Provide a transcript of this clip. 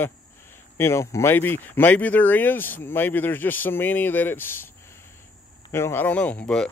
You know, maybe there is, maybe there's just so many that it's, you know, I don't know. But